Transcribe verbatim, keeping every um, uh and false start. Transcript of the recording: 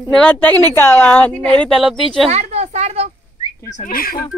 Nueva técnica va, negrita los bichos. Sardo, sardo. ¿Qué salita?